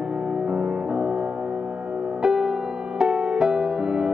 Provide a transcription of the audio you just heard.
(no speech)